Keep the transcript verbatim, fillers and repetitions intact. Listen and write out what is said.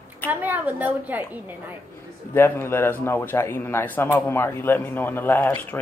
Comment down below what y'all eating tonight. Definitely let us know what y'all eating tonight. Some of them already let me know in the live stream.